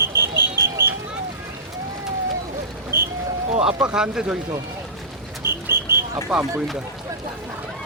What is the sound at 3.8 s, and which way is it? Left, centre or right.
Speech, centre.